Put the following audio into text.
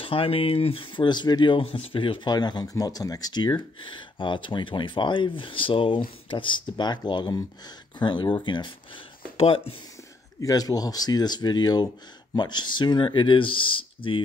Timing for this video is probably not going to come out till next year, 2025. So that's the backlog I'm currently working with. But you guys will see this video much sooner. It is the